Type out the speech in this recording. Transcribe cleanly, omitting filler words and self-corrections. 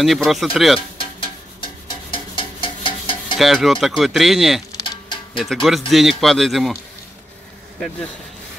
Не просто трет. Каждое вот такое трение, это горсть денег падает ему. Конечно.